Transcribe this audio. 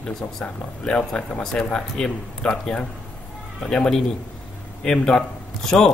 1 2 3 ເນາະ. ແລ້ວຂ້ອຍກໍມາໃສ່ວ່າ m dot ຫຍັງ dot ຫຍັງບາດນີ້ນີ້ m dot show.